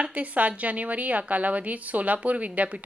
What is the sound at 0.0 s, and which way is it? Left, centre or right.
A woman's voice, right.